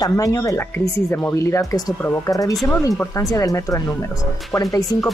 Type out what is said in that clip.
Tamaño de la crisis de movilidad que esto provoca, revisemos la importancia del metro en números. 45